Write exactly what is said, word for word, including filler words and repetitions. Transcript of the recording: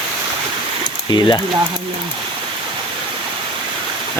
Hila. Hilahan yan.